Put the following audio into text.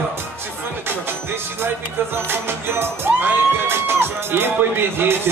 И победитель.